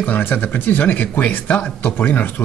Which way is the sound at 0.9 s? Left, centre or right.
Left.